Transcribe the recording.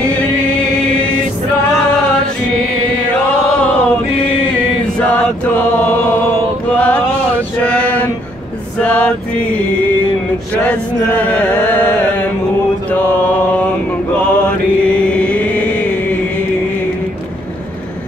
Miris tražio bi, zato plačem, zatim čeznem u tom gori.